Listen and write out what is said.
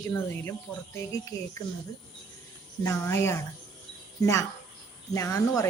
ക്കുന്നതെങ്കിലും പുറത്തേക്ക് കേൾക്കുന്നത് നായാണ്. ന നാ എന്ന് പറയുന്നത്.